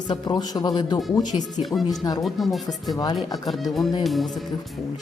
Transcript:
Запрошували до участі у міжнародному фестивалі акордеонної музики в Польщі.